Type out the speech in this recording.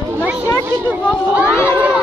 На всякий.